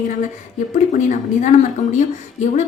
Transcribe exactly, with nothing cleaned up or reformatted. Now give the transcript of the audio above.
அப்படிங்கிறாங்க. எப்படி பொன்னி நான் நிதானமாக இருக்க முடியும்? எவ்வளோ